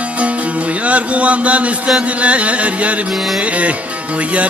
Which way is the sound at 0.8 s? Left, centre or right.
Right.